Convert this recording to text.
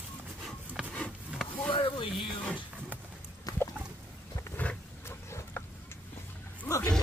Incredibly huge. Look at